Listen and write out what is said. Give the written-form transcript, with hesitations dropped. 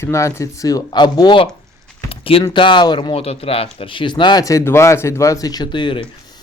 17 сил, або Кентавр мототрактор 16, 20, 24.